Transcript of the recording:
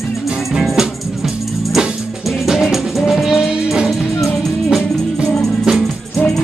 Change, change, change.